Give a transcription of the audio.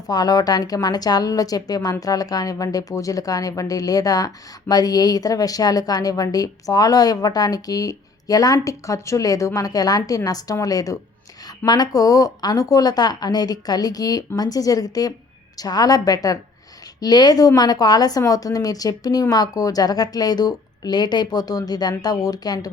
Follow అవటానికి మన ఛానల్లో చెప్పే మంత్రాలు కానివ్వండి, పూజలు కానివ్వండి, లేదా మరి ఏ ఇతర విషయాలు కానివ్వండి, ఫాలో అవ్వటానికి ఎలాంటి ఖర్చు లేదు, మనకు ఎలాంటి నష్టము లేదు. మనకు అనుకూలత అనేది కలిగి మంచి జరిగితే చాలా బెటర్. లేదు మనకు ఆలస్యం అవుతుంది, మీరు చెప్పినవి మాకు జరగట్లేదు, లేట్ అయిపోతుంది, ఇదంతా ఊరికే అంటే.